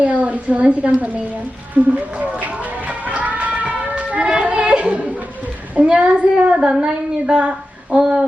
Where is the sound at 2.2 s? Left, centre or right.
Right.